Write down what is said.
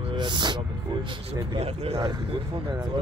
Und dann bin ich gut gefunden.